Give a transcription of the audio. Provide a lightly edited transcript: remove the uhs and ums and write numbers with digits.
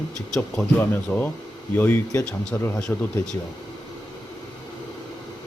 직접 거주하면서 여유있게 장사를 하셔도 되지요.